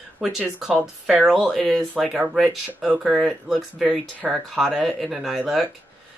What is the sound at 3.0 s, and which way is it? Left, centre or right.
Speech, centre.